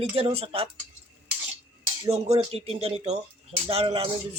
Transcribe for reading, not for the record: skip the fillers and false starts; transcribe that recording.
Dyan oh, sa top. Longgo nagtitinda nito. Sa daanan namin dito.